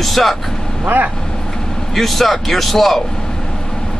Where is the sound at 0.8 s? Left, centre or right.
Right.